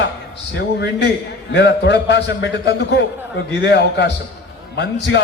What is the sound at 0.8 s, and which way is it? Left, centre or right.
A man's voice, left.